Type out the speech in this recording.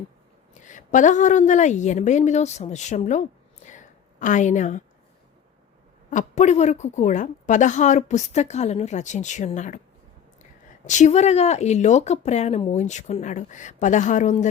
1688వ సంవత్సరంలో ఆయన అప్పటి వరకు కూడా 16 పుస్తకాలను రచించి ఉన్నాడు. చివరగా ఈ లోక ప్రయాణం ముగించుకున్నాడు. 1600.